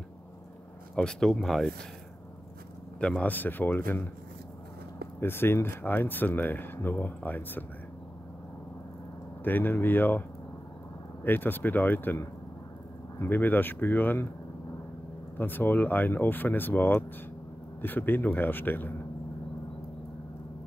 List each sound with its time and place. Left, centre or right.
0.9 s speech: centre
3.0 s speech: centre
5.2 s speech: left
9.4 s speech: left
11.2 s speech: left
15.3 s speech: left